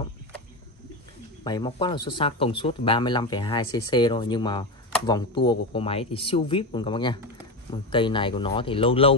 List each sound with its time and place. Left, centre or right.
1.4 s speech: centre